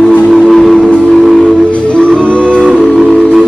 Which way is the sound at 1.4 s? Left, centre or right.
Left.